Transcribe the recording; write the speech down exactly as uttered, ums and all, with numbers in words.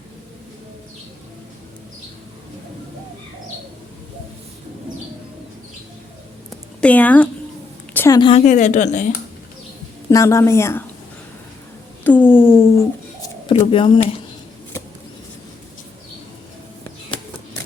သင်ကချန်ထားခဲ့တဲ့အတွက်လည်းနောင်တမရအောင်။ သူဘယ်လိုပြောမလဲ။